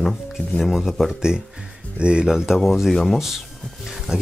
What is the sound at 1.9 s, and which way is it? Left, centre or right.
Speech, centre.